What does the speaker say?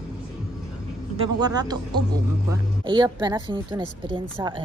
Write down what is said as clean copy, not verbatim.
Abbiamo guardato ovunque. E io ho appena finito un'esperienza.